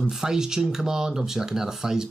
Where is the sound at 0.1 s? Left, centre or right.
Centre.